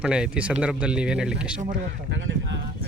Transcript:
ಆಯ್ತು. ಈ ಸಂದರ್ಭದಲ್ಲಿ ನೀವೇನು ಹೇಳಲಿಕ್ಕೆ ಇಷ್ಟ?